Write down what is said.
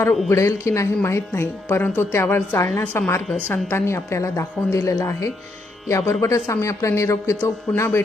उघडेल की नाही माहीत नाही, परंतु त्यावर चालण्याचा मार्ग संतांनी आपल्याला दाखवून दिलेला आहे. याबरोबरच आम्ही आपला निरोप घेतो. पुन्हा भेट.